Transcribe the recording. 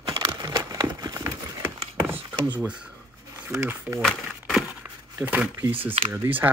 This comes with 3 or 4 different pieces here. These